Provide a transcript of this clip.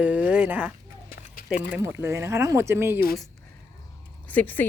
ยนะคะ เต็มไปหมดเลยนะคะ ทั้งหมดจะมีอยู่ 14